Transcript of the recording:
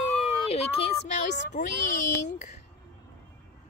We can smell spring.